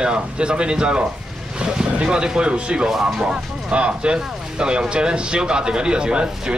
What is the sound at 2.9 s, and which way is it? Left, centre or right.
Speech, centre.